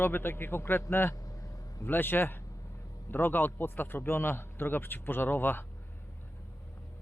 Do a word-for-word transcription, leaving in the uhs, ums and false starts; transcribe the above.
Robię takie konkretne w lesie. Droga od podstaw robiona, droga przeciwpożarowa.